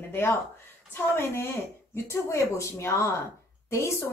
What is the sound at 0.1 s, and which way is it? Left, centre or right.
A woman's voice, left.